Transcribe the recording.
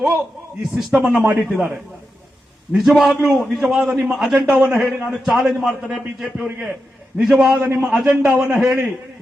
ಈ ಸಿಸ್ಟಮ್ ಅನ್ನ ಮಾಡಿಟ್ಟಿದ್ದಾರೆ. ನಿಜವಾಗ್ಲೂ ನಿಜವಾದ ನಿಮ್ಮ ಅಜೆಂಡಾವನ್ನ ಹೇಳಿ, ನಾನು ಚಾಲೆಂಜ್ ಮಾಡ್ತೇನೆ ಬಿಜೆಪಿ ಅವರಿಗೆ. ನಿಜವಾದ ನಿಮ್ಮ ಅಜೆಂಡಾವನ್ನ ಹೇಳಿ.